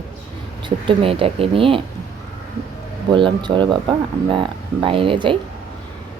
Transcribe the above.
ছোট্ট মেয়েটাকে নিয়ে বললাম চলো বাবা আমরা বাইরে যাই।